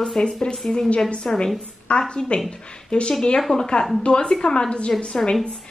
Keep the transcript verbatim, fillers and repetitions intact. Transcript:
Vocês precisem de absorventes aqui dentro. Eu cheguei a colocar doze camadas de absorventes.